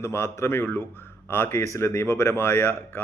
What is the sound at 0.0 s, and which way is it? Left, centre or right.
A man's voice, left.